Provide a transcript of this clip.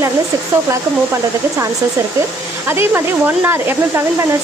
6 ஓ clock move பண்ணுறதுக்கு chances இருக்குது. அதே மாதிரி 1 hour எப்பவுமே பிரவீன் பேனர்ஜி.